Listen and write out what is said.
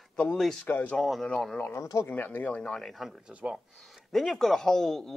The list goes on and on and on. I'm talking about in the early 1900s as well. Then you've got a whole